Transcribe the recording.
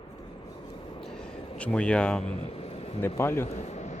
Чому я не палю?